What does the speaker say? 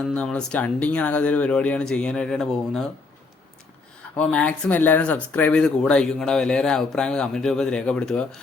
നമ്മൾ സ്റ്റണ്ടിങ് കണക്കത്തൊരു പരിപാടിയാണ് ചെയ്യാനായിട്ടാണ് പോകുന്നത്. അപ്പോൾ മാക്സിമം എല്ലാവരും സബ്സ്ക്രൈബ് ചെയ്ത് കൂടെ ആയിരിക്കും. നിങ്ങളുടെ വിലയേറെ അഭിപ്രായങ്ങൾ കമൻറ്റ് രൂപത്തിൽ രേഖപ്പെടുത്തുക.